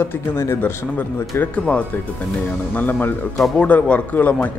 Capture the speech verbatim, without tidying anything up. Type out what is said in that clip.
കത്തിക്കുന്നതിന്റെ ദർശനം വരുന്നത് കിഴക്ക് ഭാഗത്തേക്ക് തന്നെയാണ്. നല്ല മൽ കബോർഡ് വർക്കുകളുമായി.